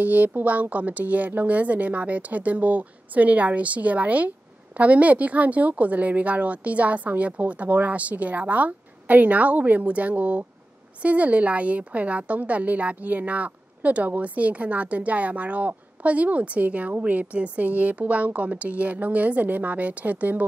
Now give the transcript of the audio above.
ရေးပူးပေါင်းကော်မတီရဲ့လုပ်ငန်းစဉ်တွေမှာပဲထည့်သွင်းဖို့ဆွေးနွေးတာတွေရှိခဲ့ပါတယ်။ဒါပေမဲ့ပြည်ခိုင်ဖြိုးကိုယ်စားလှယ်တွေကတော့သီးခြားဆောင်ရွက်ဖို့သဘောထားရှိခဲ့တာပါ။အဲ့ဒီနောက်ဥပဒေမူကြမ်းကိုစိစစ်လေ့လာရေးအဖွဲ့ကသုံးသပ်လေ့လာပြီးတဲ့နောက်လွှတ်တော်ကိုစီရင်ခံစာတင်ပြရာမှာတော့ဖွဲ့စည်းပုံအခြေခံဥပဒေပြင်ဆင်ရေးပူးပေါင်းကော်မတီရဲ့လုပ်ငန်းစဉ်တွေမှာပဲထည့်သွင်းဖို့